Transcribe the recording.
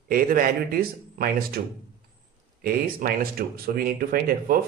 A, the value it is minus 2. A is minus 2. So we need to find f of